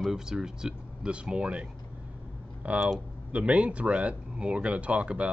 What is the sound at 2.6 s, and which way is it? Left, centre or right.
Speech, right.